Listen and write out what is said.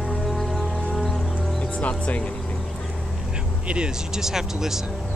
It's not saying anything. It is. You just have to listen.